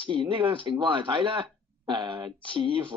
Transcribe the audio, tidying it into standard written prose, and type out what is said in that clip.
前呢個情況嚟睇咧，似乎。